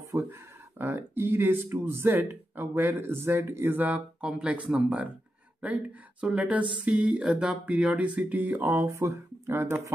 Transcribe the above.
e raised to z, where z is a complex number, right? So let us see the periodicity of the